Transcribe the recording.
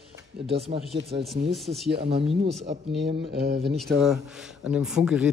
Das mache ich jetzt als nächstes hier einmal Minus abnehmen. Wenn ich da an dem Funkgerät